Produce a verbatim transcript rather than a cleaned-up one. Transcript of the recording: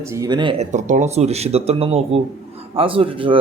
ജീവന് എത്രത്തോളം സുരക്ഷിതത്വം ഉണ്ടെന്ന് നോക്കൂ. ആ സുരക്ഷ.